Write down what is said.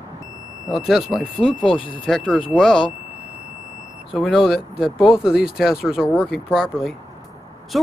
I'll test my Fluke voltage detector as well, so we know that both of these testers are working properly. So